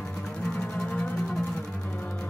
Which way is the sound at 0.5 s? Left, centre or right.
Centre.